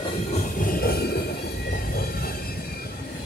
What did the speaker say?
(no speech)